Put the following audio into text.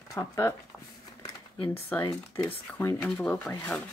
Pop up. Inside this coin envelope, I have